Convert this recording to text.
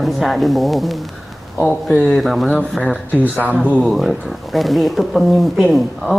Bisa dibohongin. Oke, namanya Ferdy Sambo. Ferdy itu pemimpin.